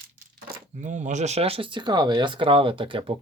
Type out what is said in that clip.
Ну, може, ще щось цікаве, яскраве таке.